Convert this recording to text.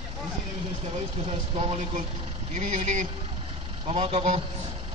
Esinemisest ja võistlusest loomulikult Kiviõli komandokoht.